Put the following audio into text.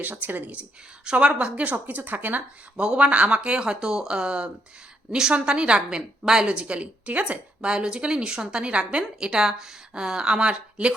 ছেড়ে দিয়েছি। সবার ভাগ্যে সব কিছু থাকে না। ভগবান আমাকে হয়তো নিঃসন্তানই রাখবেন বায়োলজিক্যালি, ঠিক আছে, বায়োলজিক্যালি নিঃসন্তানই রাখবেন, এটা আমার লেখন।